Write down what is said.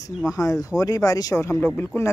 वहाँ हो रही बारिश और हम लोग बिल्कुल।